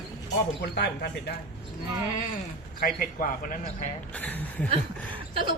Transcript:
อ๋อผมคนใต้ผมทานเผ็ดได้ ใครเผ็ดกว่าคนนั้นน่ะแพ้ สรุป